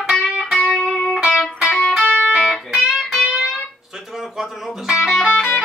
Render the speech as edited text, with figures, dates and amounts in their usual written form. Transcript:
Okay. Estoy tocando cuatro notas.